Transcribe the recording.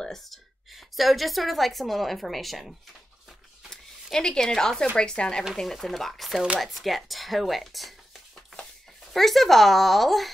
List. So just sort of like some little information. And again, it also breaks down everything that's in the box. So let's get to it. First of all,